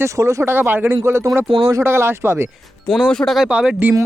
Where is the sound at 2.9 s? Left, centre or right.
Centre.